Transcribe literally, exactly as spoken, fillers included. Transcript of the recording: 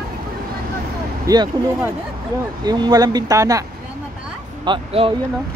Yeah, kulungan. Yung, yung walang bintana. Mataas? Ah, oh, yun oh.